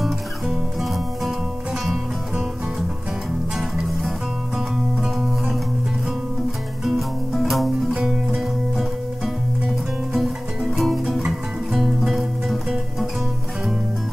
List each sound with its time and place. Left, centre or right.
0.0 s music: centre
3.5 s music: centre
6.8 s music: centre